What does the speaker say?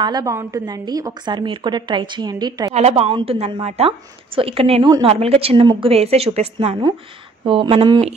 చాలా బాగుంటుందండి. ఒకసారి మీరు కూడా ట్రై చేయండి, చాలా బాగుంటుందన్నమాట. సో ఇక్కడ నేను నార్మల్గా చిన్న ముగ్గు వేసే చూపిస్తున్నాను. సో మనం